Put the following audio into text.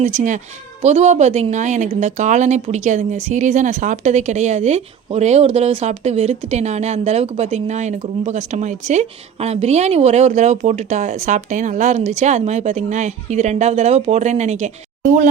இருந்துச்சுங்க. பொதுவாக பார்த்தீங்கன்னா எனக்கு இந்த காளானே பிடிக்காதுங்க. சீரியஸாக நான் சாப்பிட்டதே கிடையாது. ஒரே ஒரு தடவை சாப்பிட்டு வெறுத்துட்டேன் நான். அந்தளவுக்கு பார்த்தீங்கன்னா எனக்கு ரொம்ப கஷ்டமாயிடுச்சு. ஆனால் பிரியாணி ஒரே ஒரு தடவை போட்டுட்டா சாப்பிட்டேன், நல்லா இருந்துச்சு. அது மாதிரி பார்த்தீங்கன்னா இது ரெண்டாவது தடவை போடுறேன்னு நினைக்கிறேன். இதுவும்.